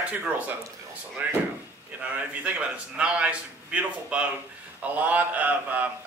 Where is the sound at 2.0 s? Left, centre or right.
Centre.